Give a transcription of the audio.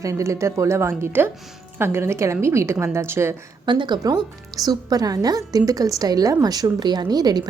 2 litre போல் வாங்கிட்டு அங்கேருந்து கிளம்பி வீட்டுக்கு வந்தாச்சு. வந்ததுக்கப்புறம் சூப்பரான திண்டுக்கல் ஸ்டைலில் மஷ்ரூம் பிரியாணி ரெடி.